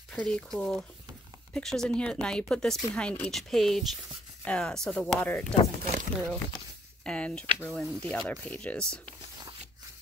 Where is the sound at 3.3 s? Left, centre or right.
Centre.